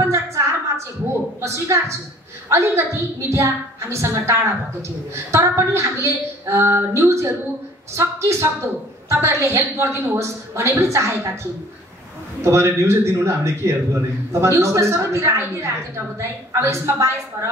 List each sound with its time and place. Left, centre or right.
0.0 s a sound: right
2.5 s a woman's voice: right
12.4 s a woman's voice: right